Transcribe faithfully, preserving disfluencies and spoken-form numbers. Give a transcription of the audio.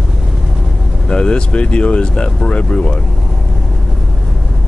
Now this video is not for everyone.